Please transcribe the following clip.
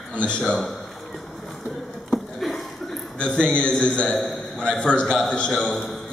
On the show. The thing is that when I first got the show,